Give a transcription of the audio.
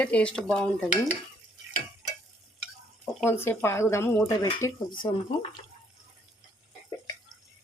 Taste బాగుంటుంది. కొంతసేపు ఆగుదాము, మూత పెట్టి కొంచెంసేపు.